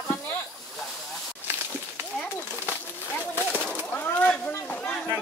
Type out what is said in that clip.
วันเนี้ย